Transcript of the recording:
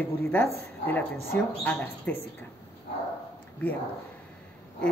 Seguridad de la atención anestésica. Bien.